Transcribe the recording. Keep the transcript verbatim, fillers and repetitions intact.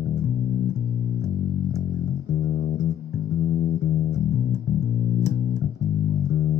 (no speech)